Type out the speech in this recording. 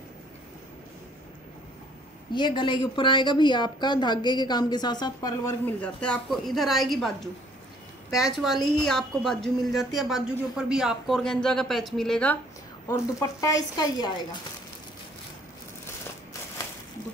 ये गले के ऊपर आएगा भी आपका, धागे के काम के साथ साथ पर्ल वर्क मिल जाता है आपको। इधर आएगी बाजू, पैच वाली ही आपको बाजू मिल जाती है। बाजू के ऊपर भी आपको ऑर्गेन्जा का पैच मिलेगा। और दुपट्टा इसका ये आएगा।